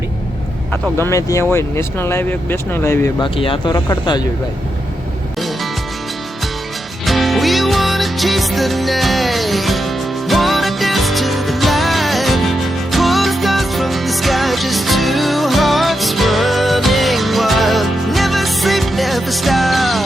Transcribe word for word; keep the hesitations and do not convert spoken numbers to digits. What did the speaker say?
આ તો ગમે ત્યાં હોય, નેશનલ હાઈવે, નેશનલ હાઈવે, બાકી આ તો રખડતા જ હોય ભાઈ. We wanna chase the night, wanna dance to the light, pull the stars from the sky, just two hearts running wild. Never sleep, never stop.